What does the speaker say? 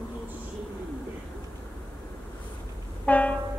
(no speech)